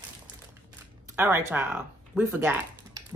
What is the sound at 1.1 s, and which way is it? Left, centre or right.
Speech, centre.